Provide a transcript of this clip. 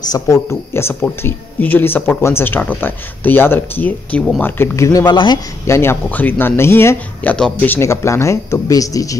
Support 2 या support 3, usually support 1 से start होता है। तो याद रखिए कि वो मार्केट गिरने वाला है, यानी आपको खरीदना नहीं है, या तो आप बेचने का प्लान है तो बेच दीजिए।